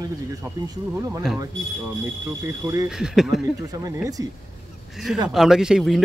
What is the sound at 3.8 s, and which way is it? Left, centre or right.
Speech, centre.